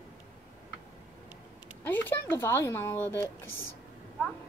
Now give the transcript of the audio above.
I should turn the volume on a little bit, because.